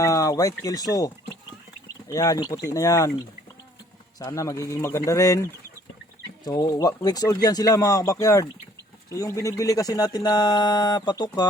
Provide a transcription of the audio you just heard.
White Kelso. Ayan, yung puti na yan. Sana magiging maganda rin. So, weeks old yan sila mga backyard. So, yung binibili kasi natin na patuka,